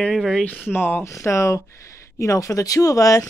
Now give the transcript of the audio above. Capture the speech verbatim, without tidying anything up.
Very, very small. So, you know, for the two of us,